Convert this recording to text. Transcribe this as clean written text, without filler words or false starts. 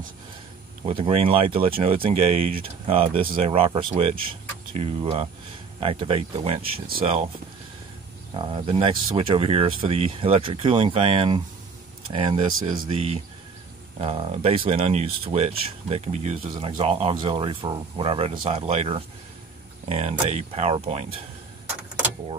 With the green light to let you know it's engaged. This is a rocker switch to activate the winch itself. The next switch over here is for the electric cooling fan, and this is the basically an unused switch that can be used as an auxiliary for whatever I decide later, and a power point for